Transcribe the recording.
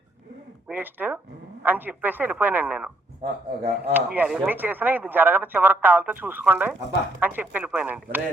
Waste అని చెప్పేసి వెళ్ళిపోయానండి నేను. మీ అవన్నీ చేసినా ఇది జరగదు, చివరికి కావాలంటే చూసుకోండి అబ్బా అని చెప్పి వెళ్ళిపోయానండి.